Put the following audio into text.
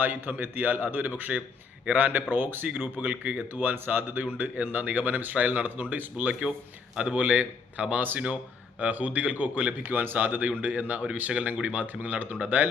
യുദ്ധം എത്തിയാൽ അതൊരു പക്ഷേ ഇറാന്റെ പ്രോക്സി ഗ്രൂപ്പുകൾക്ക് എത്തുവാൻ സാധ്യതയുണ്ട് എന്ന നിഗമനം ഇസ്രായേൽ നടത്തുന്നുണ്ട്. ഹിസ്ബുള്ളയ്ക്കോ അതുപോലെ ഹമാസിനോ ഹൂതികൾക്കോ ഒക്കെ ലഭിക്കുവാൻ സാധ്യതയുണ്ട് എന്ന ഒരു വിശകലനം കൂടി മാധ്യമങ്ങൾ നടത്തുന്നുണ്ട്. അതായത്.